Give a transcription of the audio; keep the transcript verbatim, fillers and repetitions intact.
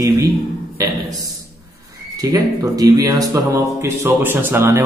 D B M S. ठीक है, तो D B M S पर हम आपके सौ क्वेश्चंस लगाने।